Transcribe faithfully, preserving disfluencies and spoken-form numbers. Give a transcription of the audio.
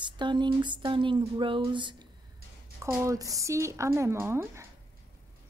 Stunning, stunning rose called Sea Anemone.